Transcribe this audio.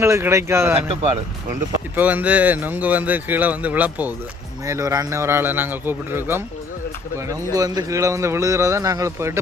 எங்களுக்கு கிடைக்காத தட்டுப்பாடு ஒன்று. இப்போ வந்து நொங்கு வந்து கீழே வந்து விழப்போகுது. மேலே ஒரு அண்ணன் ஒரு ஆளை நாங்கள் கூப்பிட்டுருக்கோம். இப்போ நொங்கு வந்து கீழே வந்து விழுகிறத நாங்கள் போயிட்டு.